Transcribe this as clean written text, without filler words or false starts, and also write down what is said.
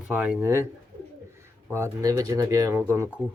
Fajny, ładny, będzie na białym ogonku.